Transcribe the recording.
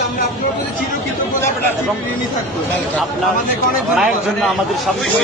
আমরা আপনার প্রতি চিরকৃতজ্ঞতা, এবং ঋণী থাকবো। আপনার মায়ের জন্য আমাদের সবসময়।